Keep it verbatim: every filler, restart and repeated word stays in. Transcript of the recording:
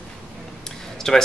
This device